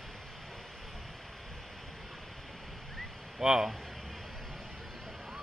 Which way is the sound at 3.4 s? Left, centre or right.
Centre.